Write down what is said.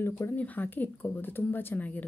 ಕೂಡ ನೀವು ಹಾಕಿ ಇಟ್ಕೋಬೋದು, ತುಂಬ ಚೆನ್ನಾಗಿರುತ್ತೆ.